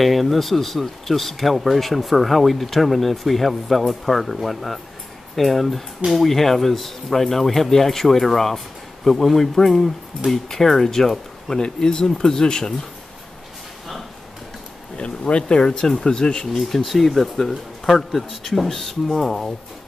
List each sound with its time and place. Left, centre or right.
0.0 s speech: centre
11.5 s speech: centre
15.0 s speech: left
16.5 s speech: centre